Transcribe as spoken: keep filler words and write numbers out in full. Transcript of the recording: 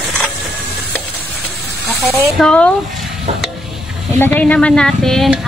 Okay, so ilagay naman natin.